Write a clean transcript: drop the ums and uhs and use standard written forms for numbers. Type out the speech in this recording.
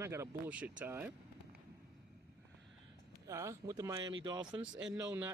I got a bullshit time with the Miami Dolphins, and no, not